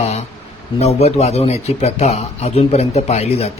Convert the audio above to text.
नौबत वाजवण्याची प्रथा अजूनपर्यंत पाळली जाते.